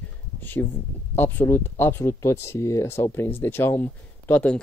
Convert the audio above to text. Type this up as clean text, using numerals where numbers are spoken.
Și absolut, absolut toți s-au prins. Deci am toată